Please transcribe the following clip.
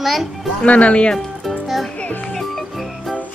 Mana lihat? Tuh.